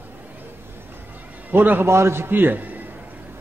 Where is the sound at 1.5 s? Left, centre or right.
Right.